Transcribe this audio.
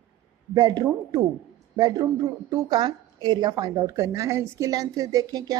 Bedroom 2 का area find out करना है। इसकी लेंथ देखें क्या।